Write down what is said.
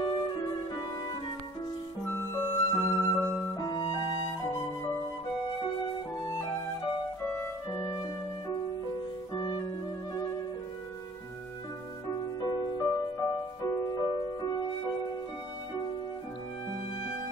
(no speech)